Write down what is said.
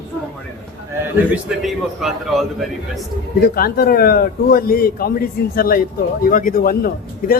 ಮಾಡಿದ್ದಾರೆ. And I wish the team of Kantara all the very best. ಇದು ಕಾಂತಾರ 2 ಅಲ್ಲಿ comedy scenes ಎಲ್ಲ ಇತ್ತು. ಇವಾಗ ಇದು 1 ಇದರಲ್ಲಿ.